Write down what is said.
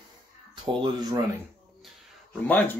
Toilet is running. Reminds me.